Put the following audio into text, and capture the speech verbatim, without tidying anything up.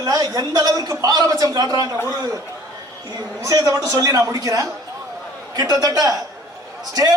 எந்த அளவிற்கு பாரபட்சம் காட்டுறாங்க ஒரு விஷயத்தை மட்டும் சொல்லி நான் முடிக்கிறேன். கிட்டத்தட்ட ஸ்டேட்.